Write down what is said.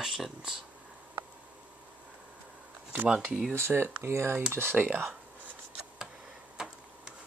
Questions. Do you want to use it? Yeah, you just say yeah.